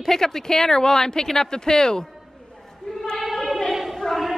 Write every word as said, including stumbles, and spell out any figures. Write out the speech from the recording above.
Pick up the canter while I'm picking up the poo.